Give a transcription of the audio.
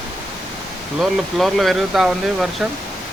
ఫ్లోర్లు ఫ్లోర్లు పెరుగుతూ ఉంది వర్షం.